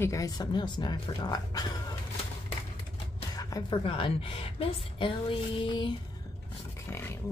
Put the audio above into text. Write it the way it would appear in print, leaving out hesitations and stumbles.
Hey guys, something else now I forgot. I've forgotten. Miss Ellie. Okay,